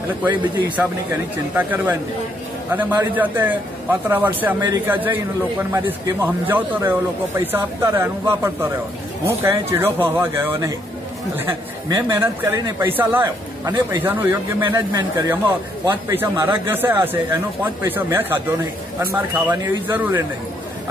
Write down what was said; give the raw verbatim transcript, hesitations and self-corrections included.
એટલે કોઈ બીજી હિસાબની કે એની ચિંતા કરવાની નહીં. અને મારી જાતે પાંત્રા વર્ષે અમેરિકા જઈને લોકોને મારી સ્કીમો સમજાવતો રહ્યો, લોકો પૈસા આપતા રહ્યા, હું વાપરતો રહ્યો. હું કઈ ચીડો ફાવવા ગયો નહીં. એટલે મેં મહેનત કરીને પૈસા લાવ્યો અને પૈસાનું યોગ્ય મેનેજમેન્ટ કર્યું. એમાં પાંચ પૈસા મારા ઘસાયા હશે, એનો પાંચ પૈસા મેં ખાધો નહીં અને મારે ખાવાની એવી જરૂર નહીં.